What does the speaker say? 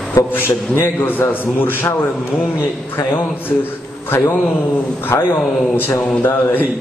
Poprzedniego za zmurszałe mumie i pchają się dalej.